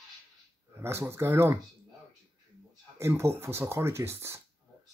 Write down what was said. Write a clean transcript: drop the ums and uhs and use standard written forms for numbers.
And that's what's going on. Input for psychologists.